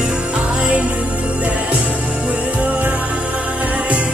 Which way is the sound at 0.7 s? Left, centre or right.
Right.